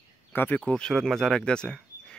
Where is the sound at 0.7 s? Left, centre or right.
Centre.